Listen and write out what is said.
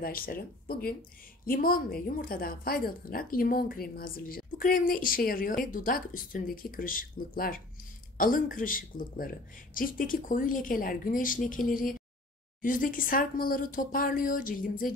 Arkadaşlarım, bugün limon ve yumurtadan faydalanarak limon kremi hazırlayacağız. Bu krem ne işe yarıyor? Dudak üstündeki kırışıklıklar, alın kırışıklıkları, ciltteki koyu lekeler, güneş lekeleri, yüzdeki sarkmaları toparlıyor, cildimize.